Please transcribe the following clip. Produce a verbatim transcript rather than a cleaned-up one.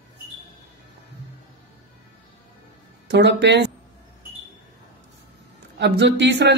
थोड़ा पेन। अब जो तीसरा।